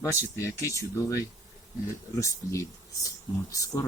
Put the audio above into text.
Бачите, який чудовий розплід. От, скоро.